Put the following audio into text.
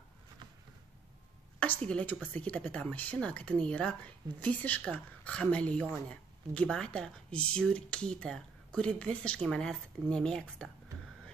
Aš tai galėčiau pasakyti apie tą mašiną, kad jinai yra visiška chameleonė, gyvatė žiurkytė, kuri visiškai manęs nemėgsta.